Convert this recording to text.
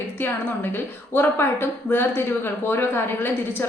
വ്യക്തിയാണെന്നുണ്ടെങ്കിൽ ഉറപ്പായിട്ടും വേർതിരിവുകൾക്ക് ഓരോ കാര്യങ്ങളെയും തിരിച്ചറിയാൻ.